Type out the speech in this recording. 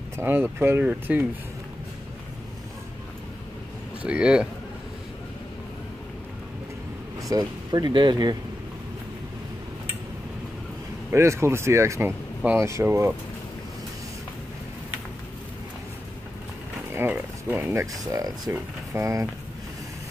Ton of the Predator 2s. So yeah. So pretty dead here. But it is cool to see X-Men finally show up. Alright, let's go on the next side, see what we can find.